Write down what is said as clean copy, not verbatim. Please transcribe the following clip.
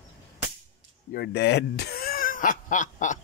You're dead.